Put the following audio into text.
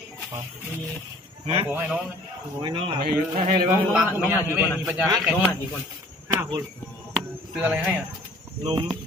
มี ของให้น้อง ของให้น้องอ่ะ ให้เลยว่า น้อง น้องกี่คน มีปัญญาให้แค่ น้องกี่คน ห้าคน ซื้ออะไรให้อ่ะ นม